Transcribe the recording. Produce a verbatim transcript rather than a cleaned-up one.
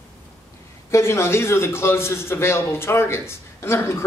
Because, you know, these are the closest available targets, and they're incredible.